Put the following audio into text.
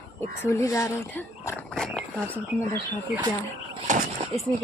एक सोली जा रहे थे, तो आप सबको मैं दर्शाती क्या है इसमें।